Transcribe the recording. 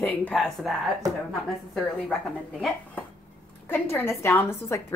Past that, so not necessarily recommending it. Couldn't turn this down. This was like